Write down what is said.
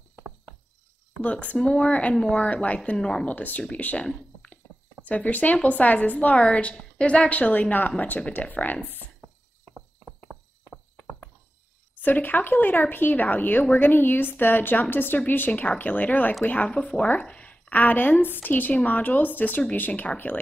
Looks more and more like the normal distribution. So if your sample size is large, there's actually not much of a difference. So to calculate our p-value, we're going to use the JMP distribution calculator like we have before, add-ins, teaching modules, distribution calculator.